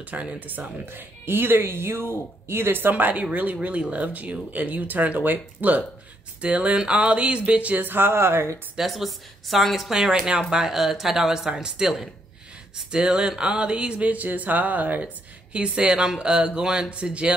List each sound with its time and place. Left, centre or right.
0.0 s speech: right
8.7 s speech: centre